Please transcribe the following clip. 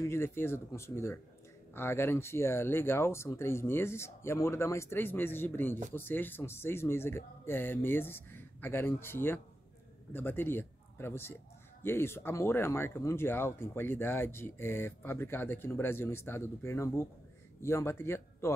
De defesa do consumidor. A garantia legal são 3 meses e a Moura dá mais 3 meses de brinde, ou seja, são 6 meses a garantia da bateria para você. E é isso, a Moura é uma marca mundial, tem qualidade, é fabricada aqui no Brasil, no estado do Pernambuco, e é uma bateria top.